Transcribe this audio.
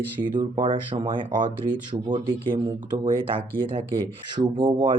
সিঁদুর পরার সময় অদ্রিত শুভর দিকে মুগ্ধ হয়ে তাকিয়ে থাকে। শুভ বলে।